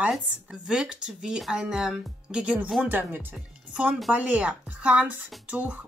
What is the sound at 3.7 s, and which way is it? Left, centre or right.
Speech, centre.